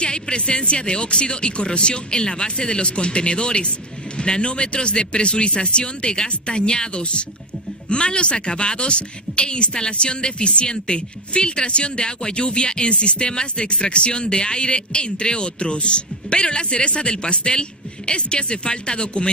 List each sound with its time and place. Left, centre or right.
0.0 s a woman's voice: left